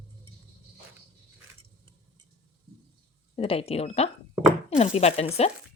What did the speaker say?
ഇത് ടൈറ്റ് ചെയ്ത് കൊടുക്കാം. ഇനി നമുക്ക് ഈ ബട്ടൺസ്